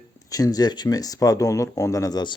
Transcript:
İkinci ev kimi istifadə olunur, onu da nəzərdə.